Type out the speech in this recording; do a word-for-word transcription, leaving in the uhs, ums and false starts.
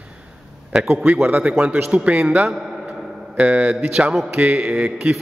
Ecco qui, guardate quanto è stupenda. Eh, diciamo che eh, chi